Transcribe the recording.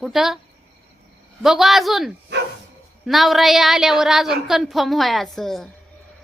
कुठं बघू अजून, नवराई आल्यावर अजून कन्फर्म व्हायचं.